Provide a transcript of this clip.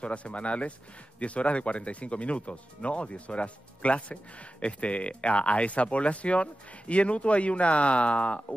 Horas semanales, 10 horas de 45 minutos, ¿no? 10 horas clase a esa población. Y en UTU hay una